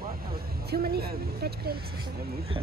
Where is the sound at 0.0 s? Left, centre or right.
Right.